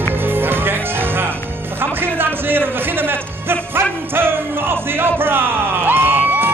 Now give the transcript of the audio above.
Ja, kijk, ze gaan. We gaan beginnen, dames en heren. We beginnen met The Phantom of the Opera.